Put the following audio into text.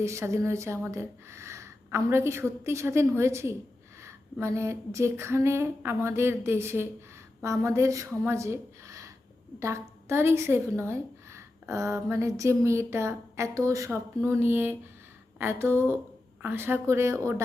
দেশ স্বাধীন হয়েছে আমাদের। আমরা কি সত্যিই স্বাধীন হয়েছি? মানে যেখানে আমাদের দেশে বা আমাদের সমাজে ডাক্তারই সেফ নয়, মানে যে মেয়েটা এত স্বপ্ন নিয়ে, এত আশা করে ও।